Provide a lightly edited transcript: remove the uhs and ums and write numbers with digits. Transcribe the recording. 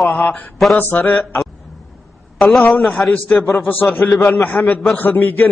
Ahaa bara sare. Allaha u naxariistee Brofesor Xildhibaan Maxamed Barkhad Miigane.